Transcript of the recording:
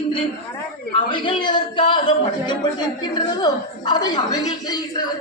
அவைகள் எதற்காக படைக்கப்பட்டிருக்கின்றனதோ அதை அவைகள் செய்கின்றது.